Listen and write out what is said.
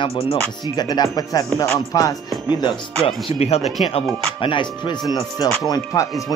Enough. I see you got that appetite for melting pots. You look stuck. You should be held accountable. A nice prisoner cell, throwing parties when.